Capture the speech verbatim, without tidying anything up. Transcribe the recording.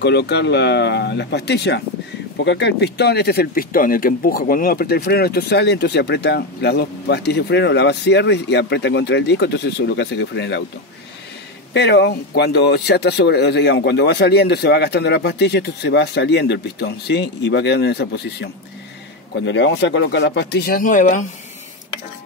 Colocar la, las pastillas, porque acá el pistón, este es el pistón, el que empuja. Cuando uno aprieta el freno, esto sale, entonces aprieta las dos pastillas de freno, la va cierre y aprieta contra el disco, entonces eso es lo que hace que frene el auto. Pero cuando ya está sobre, o sea, digamos, cuando va saliendo, se va gastando la pastilla, esto se va saliendo el pistón, ¿sí? Y va quedando en esa posición. Cuando le vamos a colocar las pastillas nuevas,